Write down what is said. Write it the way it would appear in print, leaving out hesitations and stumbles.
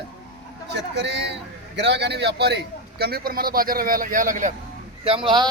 शेतकरी, ग्राहक आणि व्यापारी कमी प्रमाणात बाजारात यायला लागल्यात, त्यामुळे हा.